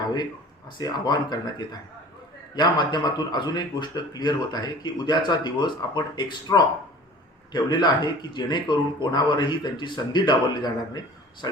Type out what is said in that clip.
राहावे असे आवाहन करण्यात येत आहे. या माध्यमातून अजून एक गोष्ट क्लिअर होत आहे की उद्याचा दिवस आपण एक्स्ट्रा ठेवलेला आहे की जेणेकरून कोणावरही त्यांची संधी डावलली जाणार नाही.